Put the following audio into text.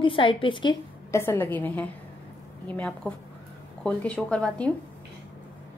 की साइड पे इसके टसल लगे हुए हैं। ये मैं आपको खोल के शो करवाती हूँ।